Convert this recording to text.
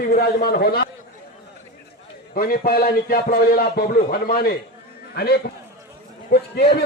विराजमान होणार. दोन्ही पायाला निक्याप लावलेला बबलू हनुमाने अनेक कुछ किए भी.